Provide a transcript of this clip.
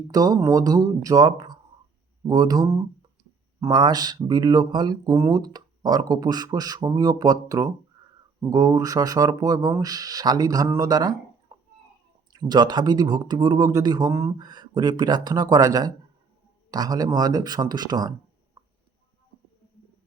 মধু, যব, গোধূম, মাস, বিল্লফল, কুমুদ, অর্কপুষ্প, সমীয় পত্র, গৌর সসর্প এবং শালিধান্য দ্বারা যথাবিধি ভক্তিপূর্বক যদি হোম করে প্রার্থনা করা যায়, তাহলে মহাদেব সন্তুষ্ট হন।